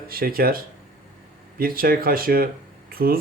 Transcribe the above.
Şeker, 1 çay kaşığı tuz.